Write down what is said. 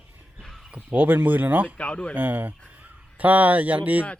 โหเป็นหมื่นแล้วเนาะ เหล็กเกาด้วย เออถ้าอย่างดี รวมค่า